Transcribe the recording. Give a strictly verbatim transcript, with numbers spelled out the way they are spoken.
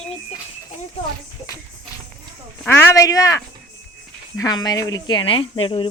ആ വരുവാ. അമ്മേനെ വിളിക്കുകയാണേ. ഇതവിടെ ഒരു.